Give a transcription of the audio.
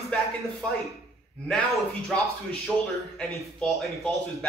He's back in the fight. Now if he drops to his shoulder and he falls to his back,